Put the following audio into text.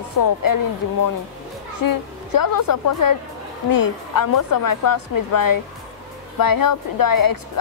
Solve early in the morning. She also supported me and most of my classmates by helping by.